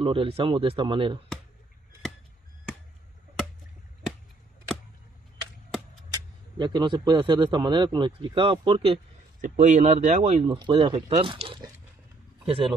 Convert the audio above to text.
Lo realizamos de esta manera, ya que no se puede hacer de esta manera como les explicaba, porque se puede llenar de agua y nos puede afectar que se nos